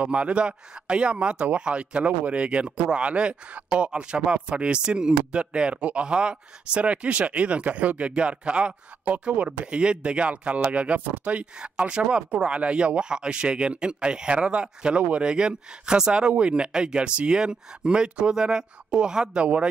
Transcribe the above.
Soomaalida ayaa maanta waxa ay kala wareegeen Quracle oo Al-Shabaab fadhiisin muddo dheer u ahaa. Saraakiisha ciidanka xoogga gaarka ah oo ka warbixiyey dagaalka lagaga furtay Al-Shabaab Quracle ayaa waxa ay sheegeen in ay xerada kala wareegeen, khasaare weynna ay gaadhsiiyeen, meydkoodana uu hadda.